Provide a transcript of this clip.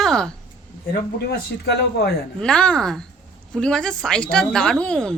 এরকম পুঁটি মাছ শীতকালেও পাওয়া যায় না। না, পুঁটি মাছের সাইজটা দারুণ।